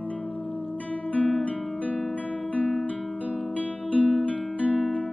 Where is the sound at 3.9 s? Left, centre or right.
Left.